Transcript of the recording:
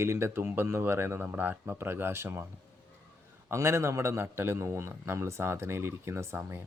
വേലിന്റെ തുമ്പെന്ന് പറയുന്നത് നമ്മുടെ ആത്മപ്രകാശമാണ്. അങ്ങനെ നമ്മുടെ നട്ടല് നൂന്ന് നമ്മൾ സാധനയിലിരിക്കുന്ന സമയം.